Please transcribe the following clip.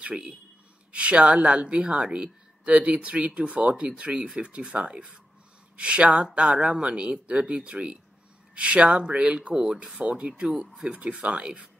Shah Lal Bihari 33 to 43 55. Shah Taramani 33. Shah Braille Code 42 55.